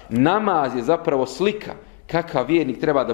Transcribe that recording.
Namaz je zapravo slika kakav vjernik treba da